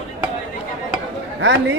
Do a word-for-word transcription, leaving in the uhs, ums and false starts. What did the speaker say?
হ্যাঁ।